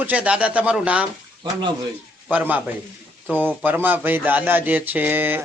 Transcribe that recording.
શું છે દાદા તમારું નામ? પરમાભાઈ. પરમાભાઈ. તો પરમાભાઈ દાદા જે છે.